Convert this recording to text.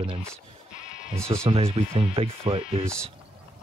And so sometimes we think Bigfoot is